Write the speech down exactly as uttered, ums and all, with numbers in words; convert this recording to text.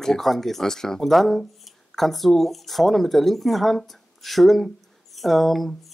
Druck rangehst. Alles klar. Und dann kannst du vorne mit der linken Hand schön ähm,